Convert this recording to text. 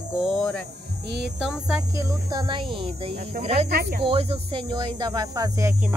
Agora. E estamos aqui lutando ainda. E grandes coisas o Senhor ainda vai fazer aqui.